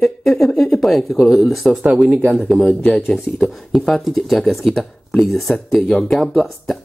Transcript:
E poi anche con lo Star Winning Gundam che mi ho già recensito. Infatti c'è anche la scritta "Please set your Gunpla.